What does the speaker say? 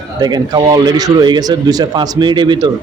দেখেন খাওয়া অলরেডি শুরু হয়ে গেছে, 2-4-5 মিনিটের ভিতর।